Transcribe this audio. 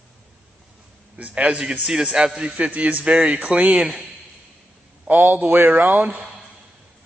As you can see, this F-350 is very clean all the way around.